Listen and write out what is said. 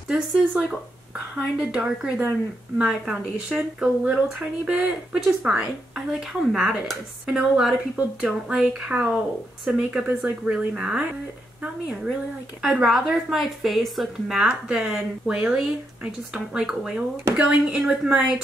This is like kind of darker than my foundation, a little tiny bit, which is fine. I like how matte it is. I know a lot of people don't like how some makeup is like really matte, but not me, I really like it. I'd rather if my face looked matte than oily. I just don't like oil. Going in with my